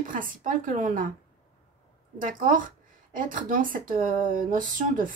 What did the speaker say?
principale que l'on a. D'accord? Être dans cette notion de